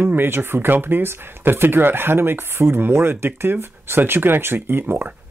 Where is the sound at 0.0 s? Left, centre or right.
Right.